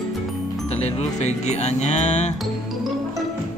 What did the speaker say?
Kita lihat dulu VGA-nya.